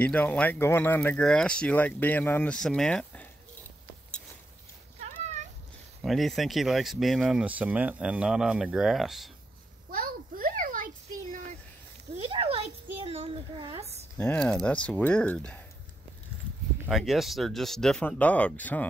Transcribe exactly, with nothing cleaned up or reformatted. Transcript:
You don't like going on the grass? You like being on the cement? Come on. Why do you think he likes being on the cement and not on the grass? Well, Booter likes being on Booter likes being on the grass. Yeah, that's weird. I guess they're just different dogs, huh?